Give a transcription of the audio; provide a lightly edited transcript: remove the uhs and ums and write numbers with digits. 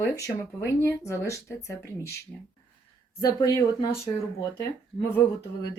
Що ми повинні залишити це приміщення. За період нашої роботи ми виготовили.